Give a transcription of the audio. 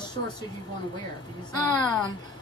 Shorts did you want to wear? Did you say?